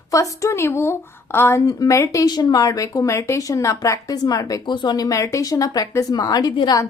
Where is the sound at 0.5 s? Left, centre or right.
Left.